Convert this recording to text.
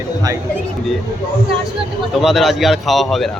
খাই দিয়ে। তোমাদের আজকে আর খাওয়া হবে না।